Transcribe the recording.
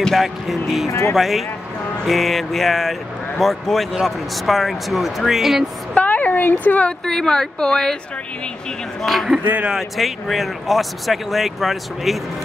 Back in the 4x8, and we had Mark Boyd let off an inspiring 203. An inspiring 203, Mark Boyd. Start eating Keegan's long. Then Tayton ran an awesome second leg, brought us from 8th.